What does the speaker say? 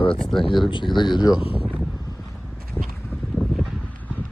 Evet, dengeli bir şekilde geliyor.